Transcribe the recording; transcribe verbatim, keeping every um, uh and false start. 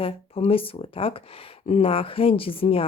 pomysły, tak? Na chęć zmian.